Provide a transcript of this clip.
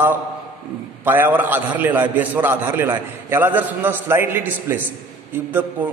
पायावर आधारलेला आहे, बेसवर आधारलेला आहे, याला जर समजा slightly displace, if the